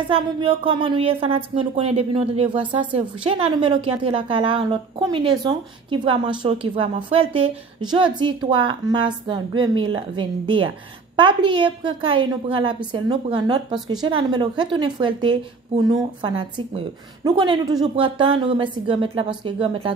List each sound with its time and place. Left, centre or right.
0.1 s a woman's voice: right